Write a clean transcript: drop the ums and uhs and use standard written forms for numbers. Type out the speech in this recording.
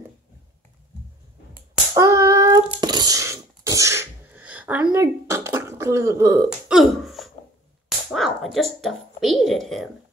I'm the... Wow, I just defeated him.